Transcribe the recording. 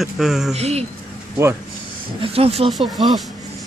Hey. What? I found Flufflepuff.